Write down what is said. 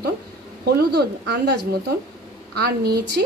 হলুদও আন্দাজ মতন, আর নিয়েছি।